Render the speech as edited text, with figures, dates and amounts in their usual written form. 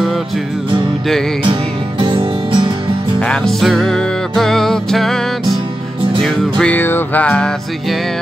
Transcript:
Today. And a circle turns and you realize the end.